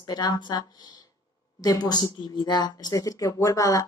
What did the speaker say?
Esperanza, de positividad, es decir, que vuelva